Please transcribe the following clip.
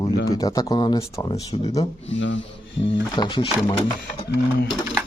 Вліпити. А так вона не стане сюди, да? Да. Так, що ще маємо?